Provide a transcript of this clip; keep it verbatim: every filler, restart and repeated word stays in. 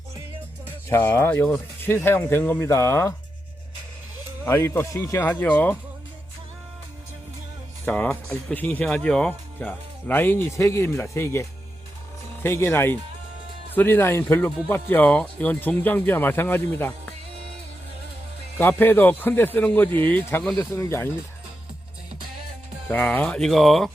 자, 이거 실사용 된 겁니다. 아직도 싱싱하죠? 자, 아직도 싱싱하죠? 자, 라인이 세 개입니다. 세 개. 세 개 라인. 쓰리 라인 별로 못 봤죠? 이건 중장비와 마찬가지입니다. 카페도 큰 데 쓰는 거지 작은 데 쓰는 게 아닙니다. 자, 이거.